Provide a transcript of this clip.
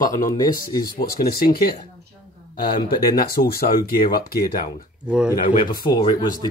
Button on this is what's going to sync it. But then that's also gear up, gear down. Right, you know, where before it was the